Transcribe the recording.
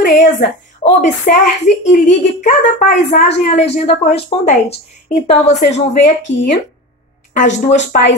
Natureza. Observe e ligue cada paisagem à legenda correspondente. Então, vocês vão ver aqui as duas paisagens.